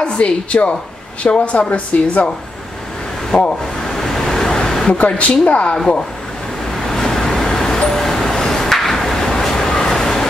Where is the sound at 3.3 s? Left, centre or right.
Centre.